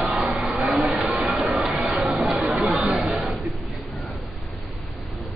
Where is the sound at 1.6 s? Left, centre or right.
Centre.